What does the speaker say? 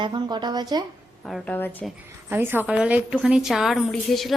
এখন কটা বাজে? 12টা বাজে। আমি সকালবেলা একটুখানি চা আর মুড়ি খেয়েছিলাম।